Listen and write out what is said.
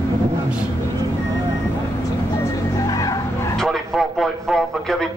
24.4 for Kevin.